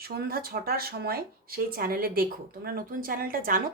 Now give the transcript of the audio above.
সন্ধ্যা 6টার সময় সেই চ্যানেলে দেখো। তোমরা নতুন চ্যানেলটা জানো?